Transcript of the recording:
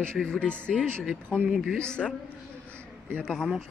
Je vais vous laisser, je vais prendre mon bus. Et apparemment, je